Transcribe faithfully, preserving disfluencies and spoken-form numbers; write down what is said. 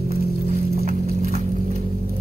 (no speech)